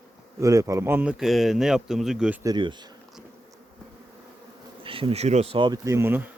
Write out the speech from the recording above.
Öyle yapalım. Anlık ne yaptığımızı gösteriyoruz. Şimdi şuraya sabitleyeyim bunu.